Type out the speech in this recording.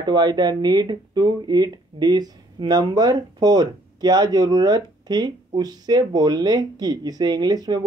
Was the need to eat this. Number 4, क्या ज़रूरत थी उससे बोलने की। इसे इंग्लिश में।